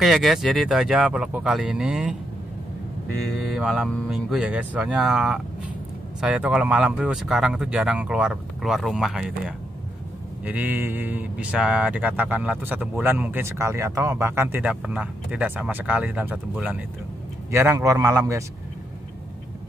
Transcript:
Oke ya guys, jadi itu aja vlogku kali ini di malam minggu ya guys. Soalnya saya tuh kalau malam tuh sekarang tuh jarang keluar keluar rumah gitu ya. Jadi bisa dikatakanlah tuh satu bulan mungkin sekali atau bahkan tidak pernah, tidak sama sekali dalam satu bulan itu. Jarang keluar malam guys.